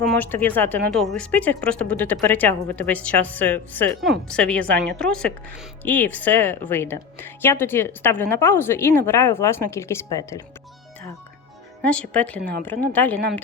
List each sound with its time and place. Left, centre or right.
0.2 s a woman's voice: centre
11.8 s a woman's voice: centre